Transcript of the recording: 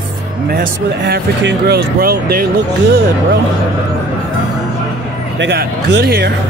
Mess with African girls, bro. They look good, bro. They got good hair.